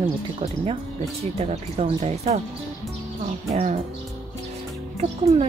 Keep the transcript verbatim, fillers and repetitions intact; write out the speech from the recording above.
못했거든요. 며칠 있다가 비가 온다 해서 어, 그냥 조금만.